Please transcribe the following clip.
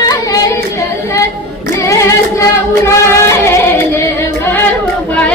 ምስለ ኡራኤል።